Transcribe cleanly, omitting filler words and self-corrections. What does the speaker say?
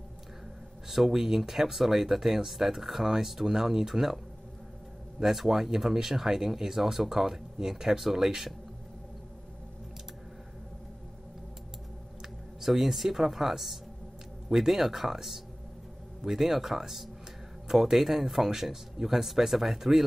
So we encapsulate the things that clients do not need to know. That's why information hiding is also called encapsulation. So in C++, within a class, for data and functions, you can specify three